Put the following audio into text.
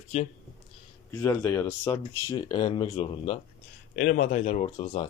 Ki güzel de yarışsa bir kişi elenmek zorunda. Eleme adayları ortada zaten.